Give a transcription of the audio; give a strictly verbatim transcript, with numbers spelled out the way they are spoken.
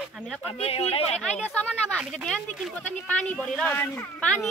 हामीलाई कति पिर पऱ्यो अहिलेसम्म। अब हामीले बिहानदेखिको त नि पानी भरेर पानी।